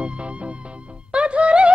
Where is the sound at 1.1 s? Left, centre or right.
Right.